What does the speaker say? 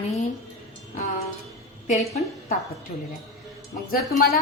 आणि तेल पण तापत ठेवलेलं आहे. मग जर तुम्हाला